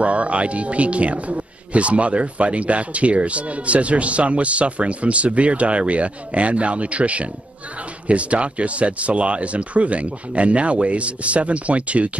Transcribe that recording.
IDP camp. His mother, fighting back tears, says her son was suffering from severe diarrhea and malnutrition. His doctor said Salah is improving and now weighs 7.2.